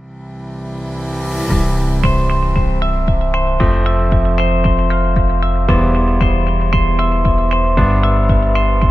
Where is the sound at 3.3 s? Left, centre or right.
Left.